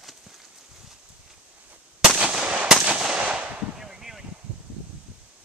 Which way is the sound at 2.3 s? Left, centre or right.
Centre.